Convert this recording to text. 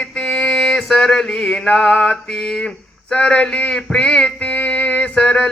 ती सरली नाती, सरली प्रीती सरली.